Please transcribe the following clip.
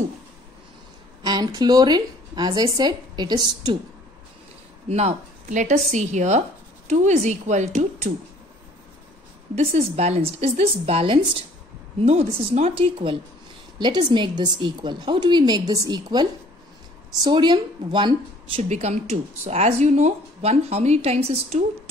And chlorine, as I said, it is 2. Now, let us see here. 2 is equal to 2. This is balanced. Is this balanced? No, this is not equal. Let us make this equal. How do we make this equal? Sodium 1 should become 2. So as you know, 1, how many times is 2?